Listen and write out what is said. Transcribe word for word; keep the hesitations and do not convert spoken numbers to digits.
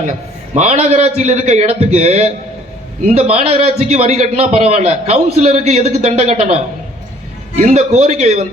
மாநகராட்சியில் இருக்க இடத்துக்கு இந்த மாநகராட்சிக்கு வரி கட்டினா பரவாயில்ல, கவுன்சிலருக்கு எதுக்கு தண்டம் கட்டணும்? இந்த கோரிக்கை வந்து.